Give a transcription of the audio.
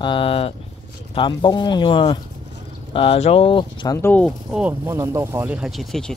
thảm bông nhưng mà rau sản tu ô muốn nón đâu họ đi hay chỉ.